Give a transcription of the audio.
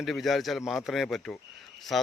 വിചാരിച്ചാൽ മാത്രമേ പറ്റൂ.